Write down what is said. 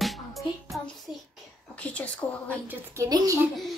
Okay. I'm sick. Okay, just go away. I'm just kidding.